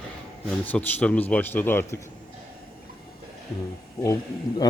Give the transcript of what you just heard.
Yani satışlarımız başladı artık. O.